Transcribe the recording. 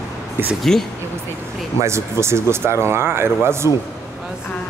Esse aqui? Eu gostei do preto. Mas o que vocês gostaram lá era o azul. O azul.